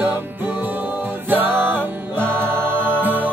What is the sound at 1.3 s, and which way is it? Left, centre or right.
Music, right.